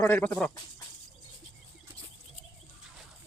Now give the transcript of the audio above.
বস্তা।